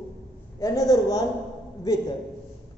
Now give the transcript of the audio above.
Another one with.